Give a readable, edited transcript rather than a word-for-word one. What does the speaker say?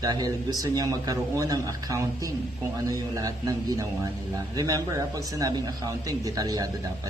Dahil gusto niya magkaroon ng accounting kung ano yung lahat ng ginawa nila. Remember, pag sinabing accounting, detalyado dapat.